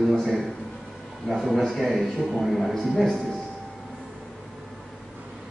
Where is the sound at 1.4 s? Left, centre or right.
Centre.